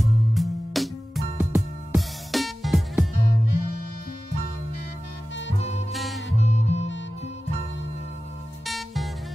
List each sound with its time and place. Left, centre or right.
0.3 s music: centre
5.6 s music: left
5.9 s music: centre
6.4 s music: left
8.6 s music: centre